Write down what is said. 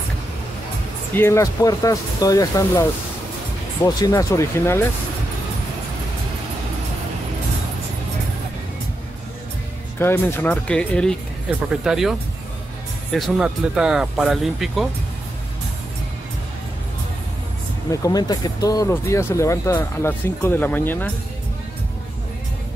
Y en las puertas todavía están las bocinas originales. Cabe mencionar que Eric, el propietario, es un atleta paralímpico. Me comenta que todos los días se levanta a las 5 de la mañana.